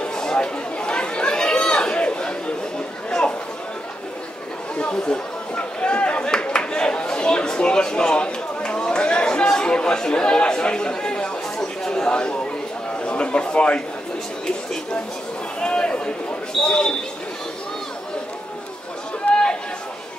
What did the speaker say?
Score this not. Score this and number 5.